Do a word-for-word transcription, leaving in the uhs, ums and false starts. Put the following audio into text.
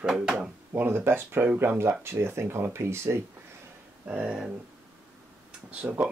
Program. One of the best programs actually, I think, on a P C. Um, so I've got